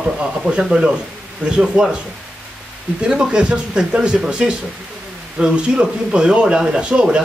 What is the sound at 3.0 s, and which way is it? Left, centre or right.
A man's voice, centre.